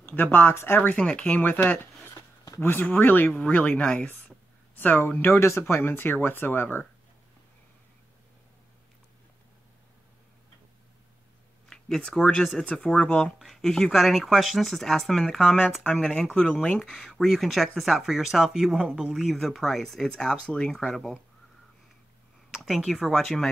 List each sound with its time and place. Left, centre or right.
0.0 s speech: left
0.9 s speech: centre
1.4 s speech: left; by 4.1 s centre
4.7 s speech: left
5.2 s speech: left
11.7 s speech: centre
13.4 s speech: centre
16.6 s speech: centre
16.9 s speech: centre
19.1 s speech: centre
22.8 s speech: centre